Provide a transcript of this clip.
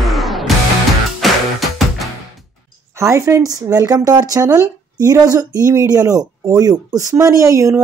Hi friends, welcome to our channel. ఈరోజు ఈ వీడియోలో ఓయూ ఉస్మానియా.